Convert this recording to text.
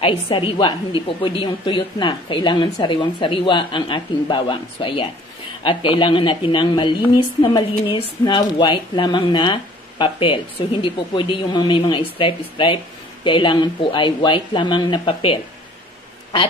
Ay sariwa. Hindi po pwede yung tuyot na. Kailangan sariwang-sariwa ang ating bawang. So, ayan. At kailangan natin ng malinis na malinis na white lamang na papel. So, hindi po pwede yung may mga stripe-stripe. Kailangan po ay white lamang na papel. At